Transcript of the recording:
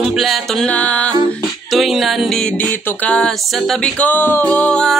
Kumpleto na tuwing nandito ka sa tabi ko.